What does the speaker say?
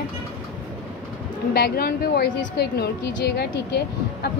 Background पे voices को ignore कीजिएगा, ठीक है।